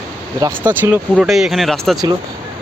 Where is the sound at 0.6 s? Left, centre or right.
Centre.